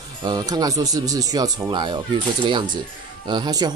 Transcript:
看看说是不是需要重来哦。譬如说这个样子，它需要。